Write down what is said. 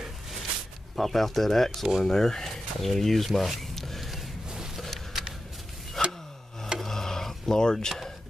Pop out that axle in there. I'm going to use my large